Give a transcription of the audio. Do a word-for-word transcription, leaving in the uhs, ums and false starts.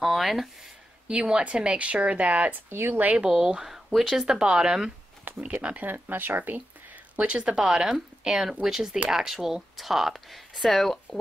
On, you want to make sure that you label which is the bottom. Let me get my pen, my Sharpie. Which is the bottom and which is the actual top. So